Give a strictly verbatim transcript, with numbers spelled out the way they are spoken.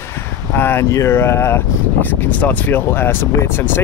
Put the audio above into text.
And you're, uh, you can start to feel uh, some weird sensations.